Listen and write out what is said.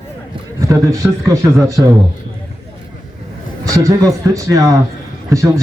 Wtedy wszystko się zaczęło. 3 stycznia